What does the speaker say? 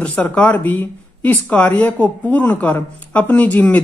सरकार भी इस कार्य को पूर्ण कर अपनी जिम्मेदारी।